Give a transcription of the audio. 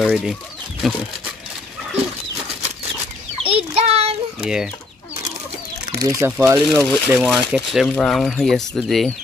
Already. It's done. Yeah. Just I fall in love with them, want to catch them from yesterday.